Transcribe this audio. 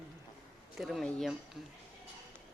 Thirumayam.